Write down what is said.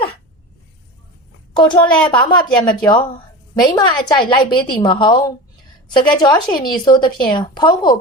ကိုထွန်းလည်းဘာမှပြန်မပြောမိမအကြိုက်လိုက်ပေးသည်မဟုတ်စကားကြောရှင်မီဆိုသဖြင့်ဖုံးကို။